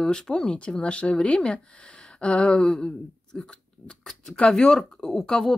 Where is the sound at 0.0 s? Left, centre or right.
Centre.